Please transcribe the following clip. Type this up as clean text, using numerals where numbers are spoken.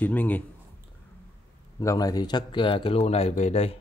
90.000. Dòng này thì chắc cái lô này về đây.